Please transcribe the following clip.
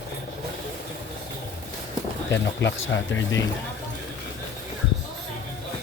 10 o'clock Saturday.